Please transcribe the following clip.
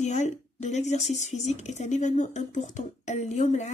De l'exercice physique est un événement important. اليوم.